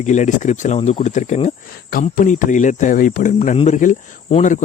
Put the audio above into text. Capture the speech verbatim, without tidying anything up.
கீழே டிஸ்கிரிப்ஷனில் வந்து கொடுத்துருக்கேங்க. கம்பெனி ட்ரெய்லர் தேவைப்படும் நண்பர்கள் ஓனருக்கு.